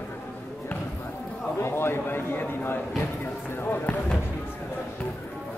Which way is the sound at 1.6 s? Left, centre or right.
Left.